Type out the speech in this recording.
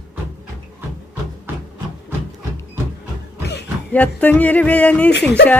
Yattığın yeri beğeniyorsun.